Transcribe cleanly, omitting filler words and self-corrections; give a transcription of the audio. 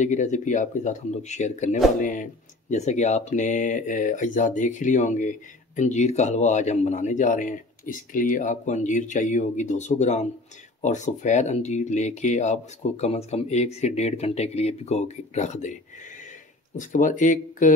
की रेसिपी आपके साथ हम लोग शेयर करने वाले हैं। जैसा कि आपने अज्जा देख लिए होंगे, अंजीर का हलवा आज हम बनाने जा रहे हैं। इसके लिए आपको अंजीर चाहिए होगी 200 ग्राम और सफ़ेद अंजीर लेके आप उसको कम से कम 1 से 1.5 घंटे के लिए भिगो के रख दें। उसके बाद एक